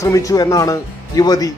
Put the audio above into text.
ശ്രമിച്ചു എന്നാണ് യുവതി.